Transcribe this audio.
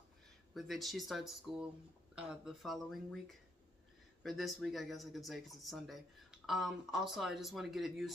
with it. She starts school the following week, or this week, I guess I could say, because it's Sunday. Also, I just want to get it used.